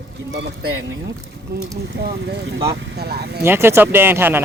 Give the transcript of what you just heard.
กินบ่หมากแตงนี่ มึงพร้อมเด้อ กินบ่ ตลาด เนี่ยคือซบแดงแท้นั่น